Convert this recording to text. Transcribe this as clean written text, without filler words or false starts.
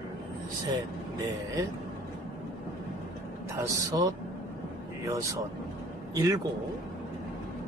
셋, 넷, 다섯, 여섯, 일곱.